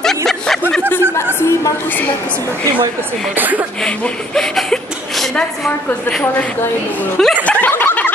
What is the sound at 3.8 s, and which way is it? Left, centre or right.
A woman's voice, centre.